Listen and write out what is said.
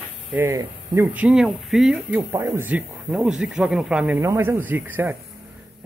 É, Niltinho é o filho e o pai é o Zico. Não o Zico joga no Flamengo não, mas é o Zico, certo?